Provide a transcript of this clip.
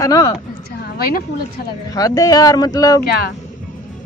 ना। अच्छा हाँ, वही ना, फूल अच्छा लग रहा है। हद है यार, मतलब क्या।